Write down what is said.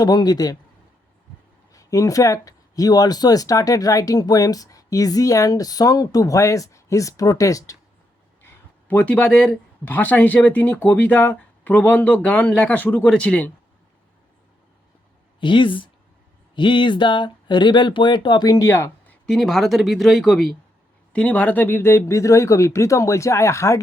ভঙ্গিতে। In fact, he also started writing poems, essays and song to voice his protest. প্রতিবাদের ভাষা হিসেবে তিনি কবিতা, প্রবন্ধ, গান লেখা শুরু করেছিলেন। He is the rebel poet of India. তিনি ভারতের বিদ্রোহী কবি। তিনি ভারতের বিদ্রোহী কবি। প্রীতম বলছে, I hardly.